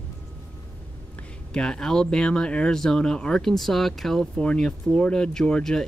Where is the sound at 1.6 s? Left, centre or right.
Centre.